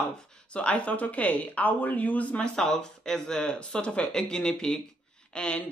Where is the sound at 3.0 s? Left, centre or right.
Centre.